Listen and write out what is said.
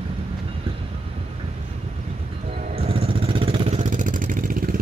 (no speech)